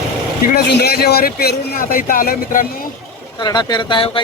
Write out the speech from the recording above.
तिकडे जुंधळा ज्वारी पेरून आता इथं आलोय मित्रांनो. तरडा पेरत आहे. का.